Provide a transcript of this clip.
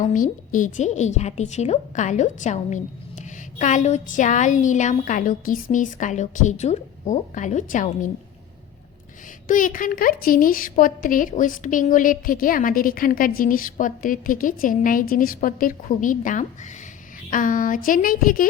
Chowmein, এই যে এই হাতে ছিল কালো চাউমিন। কালো চাল নিলাম, কালো কিশমিশ, কালো খেজুর ও কালো চাউমিন। তো এখানকার জিনিসপত্রের ওয়েস্ট বেঙ্গলের থেকে আমাদের এখানকার জিনিসপত্রের থেকে চেন্নাইয়ের জিনিসপত্রের খুবই দাম। চেন্নাই থেকে।